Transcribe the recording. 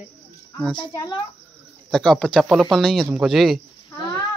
हाँ, तो चलो। तो चप्पल उप्पल नहीं है तुमको जी? हाँ।